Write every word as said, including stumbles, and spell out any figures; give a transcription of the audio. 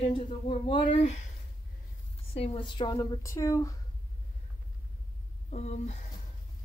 Into the warm water. Same with straw number two. Um,